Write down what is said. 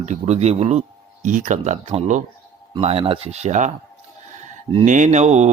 గురుదేవులు ఈ కందార్థంలో నాయనా శిష్య, నేనెవ్వరు.